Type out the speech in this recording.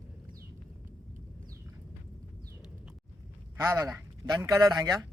हा बघा दणकाडा ढांग्या.